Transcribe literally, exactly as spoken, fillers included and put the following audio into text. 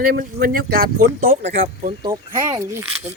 ในมันบรรยากาศฝนตกนะครับฝนตกแห้งนี่ฝน